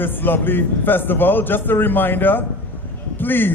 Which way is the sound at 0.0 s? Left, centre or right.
Left.